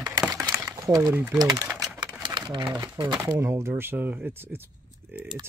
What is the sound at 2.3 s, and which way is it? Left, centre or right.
Crumpling, right.